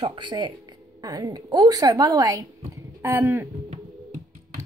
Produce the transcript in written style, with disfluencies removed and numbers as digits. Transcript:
Toxic. And also, by the way,